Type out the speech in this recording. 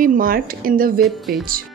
Marked in the web page.